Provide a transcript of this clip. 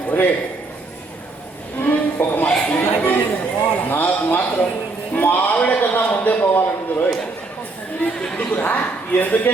ఒరే, ఒక మాట, నాకు మాత్రం మా ఆవిడ కన్నా ముందే పోవాలంటుంది రోయ్. ఎందుకురా? ఎందుకే?